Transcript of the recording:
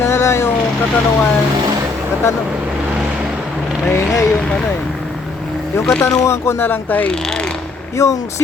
Na lang yung katanungan, maingay yung ano eh. Yung katanungan ko na lang, tay. Yung